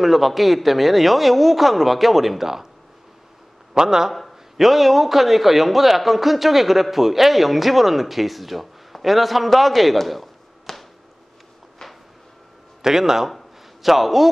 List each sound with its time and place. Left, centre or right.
0.0 s a man's voice: centre
3.7 s a man's voice: centre
4.1 s a sound: centre
4.6 s a man's voice: centre
10.7 s a sound: centre
12.8 s a man's voice: centre